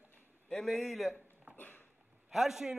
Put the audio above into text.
emeğiyle, her şeyin.